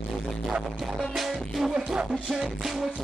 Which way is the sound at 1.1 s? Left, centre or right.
Centre.